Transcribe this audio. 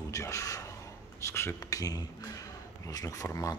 Dudziarz. Skrzypki różnych formatów.